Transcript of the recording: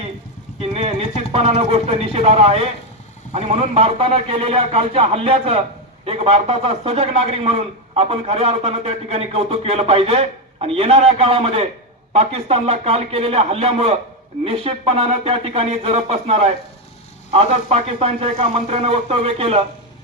ही निश्चितपणानं गोष्ट निषेधार्ह आहे आणि म्हणून भारतानं केलेल्या कालच्या हल्ल्याचं एक भारताचा सजग नागरिक म्हणून आपण खऱ्या अर्थानं त्या ठिकाणी कौतुक केलं पाहिजे. आणि येणाऱ्या काळामध्ये पाकिस्तानला काल केलेल्या हल्ल्यामुळं निश्चितपणानं त्या ठिकाणी जरब बसणार आहे. आजच पाकिस्तानच्या एका मंत्र्यानं वक्तव्य केलं.